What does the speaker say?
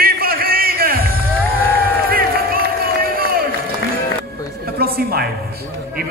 Viva a Rainha! Viva Dona Leonor! Aproximai-vos e